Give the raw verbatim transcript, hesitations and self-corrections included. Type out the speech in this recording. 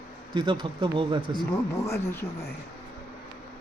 तिथं फक्त भोगाचं सुख. भो भोगाचं सुख आहे.